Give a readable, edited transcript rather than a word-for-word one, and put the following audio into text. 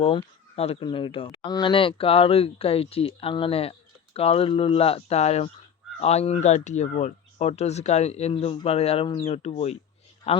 നടക്കുന്നത് കേട്ടോ. അങ്ങനെ കാറ് കയറ്റി അങ്ങനെ കാറിലുള്ള താരം ആംഗ്യം കാട്ടിയപ്പോൾ ഓട്ടോറിക്ഷക്കാരൻ എന്തും പറയാതെ മുന്നോട്ട് പോയി.